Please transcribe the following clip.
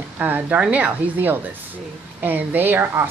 Darnell, he's the oldest. And they are awesome.